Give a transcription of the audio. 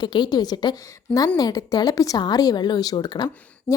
കയറ്റി വെച്ചിട്ട് നന്നായിട്ട് തിളപ്പിച്ചാറിയ വെള്ളം ഒഴിച്ച് കൊടുക്കണം.